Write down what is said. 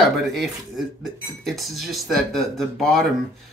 But if it's just that the bottom